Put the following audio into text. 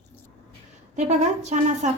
ते बघा, छान असा.